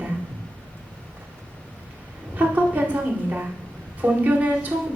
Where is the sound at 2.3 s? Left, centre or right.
Right.